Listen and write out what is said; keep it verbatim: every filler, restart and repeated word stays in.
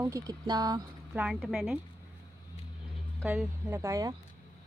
कि कितना प्लांट मैंने कल लगाया।